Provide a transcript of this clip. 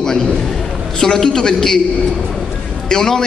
Soprattutto perché è un nome.